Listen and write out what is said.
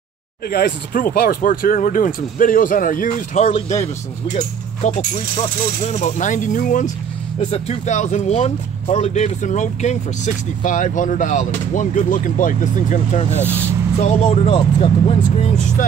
Hey guys, it's Approval Powersports here, and we're doing some videos on our used Harley Davidsons. We got a couple three truckloads in, about 90 new ones. This is a 2001 Harley Davidson Road King for $6,500. One good looking bike. This thing's gonna turn heads. It's all loaded up. It's got the windscreen,